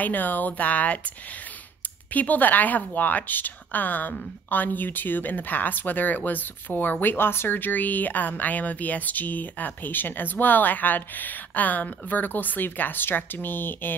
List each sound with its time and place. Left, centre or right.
0.0 s a woman's voice: left
2.1 s a woman's voice: left